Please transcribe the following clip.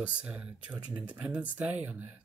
Also Georgian Independence Day on the